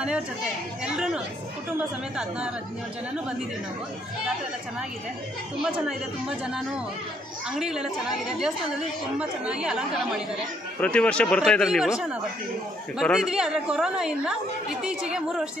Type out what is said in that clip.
ಮನೆಯವ್ರ ಜೊತೆ ಎಲ್ಲರೂ ಕುಟುಂಬ ಸಮೇತ 16-17 ಜನನೂ ಬಂದಿದ್ದೀವಿ ನಾವು. ಜಾತ್ರೆ ಎಲ್ಲ ಚೆನ್ನಾಗಿದೆ, ತುಂಬ ಚೆನ್ನಾಗಿದೆ. ತುಂಬ ಜನನೂ, ಅಂಗಡಿಗಳೆಲ್ಲ ಚೆನ್ನಾಗಿದೆ. ದೇವಸ್ಥಾನದಲ್ಲಿ ತುಂಬ ಚೆನ್ನಾಗಿ ಅಲಂಕಾರ ಮಾಡಿದ್ದಾರೆ. ಪ್ರತಿ ವರ್ಷ ಬರ್ತಾ ಇದ್ದಾರೆ ನೀವು? ವರ್ಷ ನಾವು ಬರ್ತಿದ್ವಿ, ಆದರೆ ಕೊರೋನಾಯಿಂದ ಇತ್ತೀಚೆಗೆ 3 ವರ್ಷ.